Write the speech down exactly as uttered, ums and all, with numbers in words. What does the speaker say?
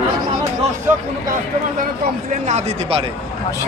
আমার দর্শক কোনো কাস্টমার যেন কমপ্লেন না দিতে পারে।